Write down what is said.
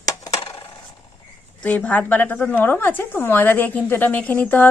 তো এই ভাত বাড়াটা তো নরম আছে, তো ময়দা দিয়ে কিন্তু এটা মেখে নিতে হবে।